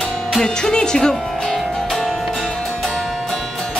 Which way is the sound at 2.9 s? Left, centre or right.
Centre.